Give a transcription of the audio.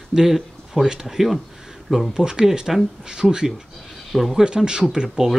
Deforestación. Los bosques están sucios, los bosques están superpoblados.